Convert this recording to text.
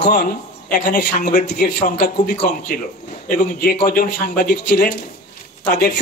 তখন এখানে সাংবাদিকের সংখ্যা খুবই কম ছিল এবং যে কজন সাংবাদিক ছিলেন তাদের।